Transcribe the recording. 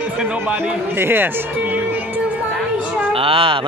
Nobody. Yes. To you. Ah.